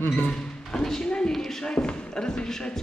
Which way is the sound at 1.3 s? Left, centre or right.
Centre.